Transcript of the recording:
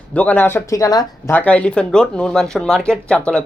দোকানে আসার ঠিকানা Dhaka Elephant Road, Noor Mansion Market, চারতলায়।